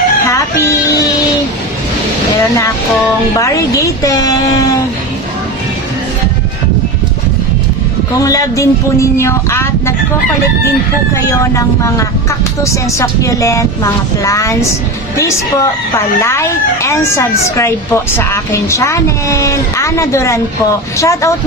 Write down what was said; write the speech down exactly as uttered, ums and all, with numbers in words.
Happy! Meron na akong variegated. Kung love din po ninyo at nagko-collect din po kayo ng mga cactus and succulent, mga plants, please po, pa-like and subscribe po sa aking channel. Ana Duran po. Shout out.